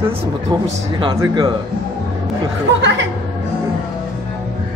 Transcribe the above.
这是什么东西啊？这个。